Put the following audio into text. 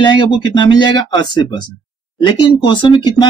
मिलाएंगे आपको कितना मिल जाएगा, 80%। लेकिन क्वेश्चन में कितना